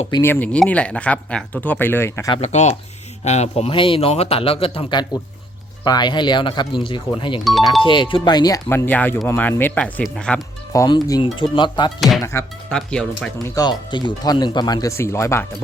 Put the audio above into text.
ปีเนียมอย่างนี้นี่แหละนะครับทั่วๆไปเลยนะครับ แล้วก็ ผมให้น้องเขาตัดแล้วก็ทำการอุด ปลายให้แล้วนะครับ ยิงซิลิโคนให้อย่างดีนะโอเค ชุดใบเนี้ยมันยาวอยู่ประมาณ1.80 เมตรนะครับ พร้อมยิงชุดน็อตตับเกลียวนะครับตับเกลียวลงไปตรงนี้ก็จะอยู่ท่อนหนึ่งประมาณเกือบ400 บาทแต่